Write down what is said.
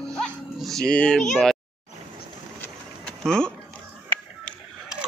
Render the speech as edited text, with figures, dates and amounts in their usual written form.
ये भाई।